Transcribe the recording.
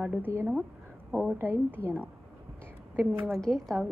නිවාඩු තියෙනවා, over time තියෙනවා. ඉතින් මේ වගේ තව.